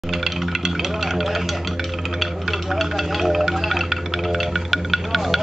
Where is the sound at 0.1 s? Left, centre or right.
Centre.